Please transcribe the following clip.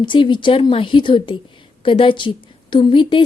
तुमचे विचार माहीत होते. कदाचित तुम्ही ते.